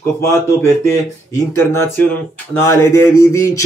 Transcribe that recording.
Che ho fatto per te, internazionale, devi vincere.